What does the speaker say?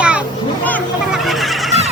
Yan.